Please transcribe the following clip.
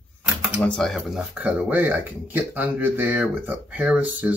Once I have enough cut away, I can get under there with a pair of scissors.